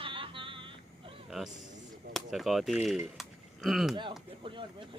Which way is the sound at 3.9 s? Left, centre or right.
Centre.